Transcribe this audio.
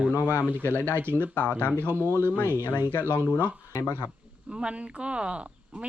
เนาะว่ามันจะเกิดรายได้จริงหรือเปล่าตามที่เขาโม้หรือไม่อะไรก็ลองดูเนาะไงบ้างครับ มันก็ไม่